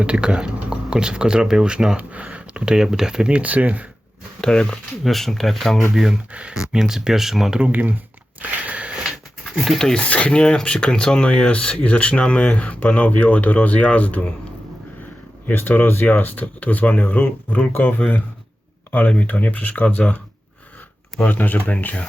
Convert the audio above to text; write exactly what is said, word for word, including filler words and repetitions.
Tylko końcówkę zrobię już na tutaj, jak będę w piwnicy. Tak jak zresztą tak jak tam robiłem między pierwszym a drugim. I tutaj schnie, przykręcono jest i zaczynamy, panowie, od rozjazdu. Jest to rozjazd tak zwany rulkowy, ale mi to nie przeszkadza. Ważne, że będzie.